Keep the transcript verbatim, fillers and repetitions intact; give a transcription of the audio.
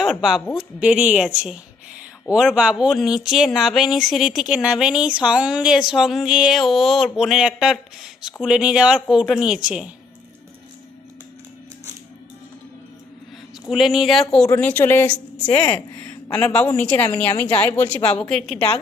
ওর বাবু বেরিয়ে গেছে। ওর বাবু নিচে নামেনি, সিঁড়ি থেকে নামেনি, সঙ্গে সঙ্গে ও ওর বোনের একটা স্কুলে নিয়ে যাওয়ার কৌটো নিয়েছে। স্কুলে নিয়ে যাওয়ার কৌটো নিয়ে চলে এসছে। মানে বাবু নিচে নামেনি। আমি যাই বলছি বাবুকে কি ডাক।